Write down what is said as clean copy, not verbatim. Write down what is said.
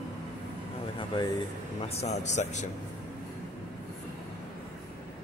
Now we have a massage section.